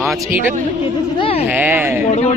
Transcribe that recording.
মাছ এইটা, হ্যাঁ।